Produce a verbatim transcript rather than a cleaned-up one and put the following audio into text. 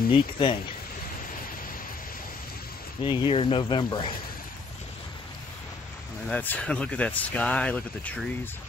Unique thing. Being here in November. I mean, that's, look at that sky, look at the trees.